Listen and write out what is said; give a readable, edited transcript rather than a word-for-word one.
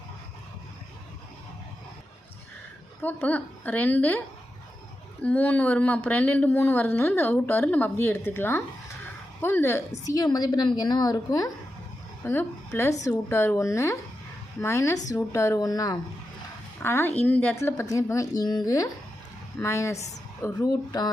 இப்போ 2 3 வருமா? அப்போ 2 இன்ட்டு 3 வரதுனால இந்த ரூட் ஆறு நம்ம அப்படியே எடுத்துக்கலாம். இப்போ இந்த சியோட மதிப்பு நமக்கு என்னவாக இருக்கும்? பாருங்க, ப்ளஸ் ரூட் ஆறு ஒன்று மைனஸ் ரூட் ஆறு ஒன்றா. ஆனால் இந்த இடத்துல பார்த்தீங்கன்னா பாருங்க, இங்கு மைனஸ் ரூட்.